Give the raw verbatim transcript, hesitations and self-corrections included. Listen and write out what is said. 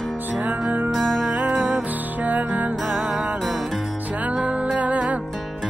シャラララシャラララシャラララ。